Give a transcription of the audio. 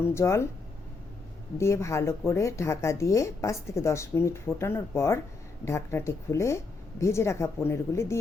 জল দিয়ে ভালো করে ঢাকা দিয়ে 5 থেকে 10 মিনিট ফোটানোর পর ঢাকনাটি খুলে ভেজে রাখা পনিরগুলি দিয়ে।